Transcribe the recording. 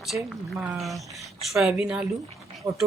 হচ্ছে সয়াবিন আলু, পটল।